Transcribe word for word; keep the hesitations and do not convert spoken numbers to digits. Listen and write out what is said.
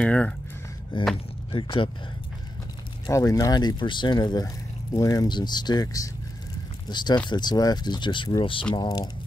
Here and picked up probably ninety percent of the limbs and sticks. The stuff that's left is just real small.